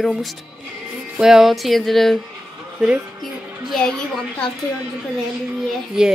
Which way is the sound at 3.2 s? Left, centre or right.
Centre.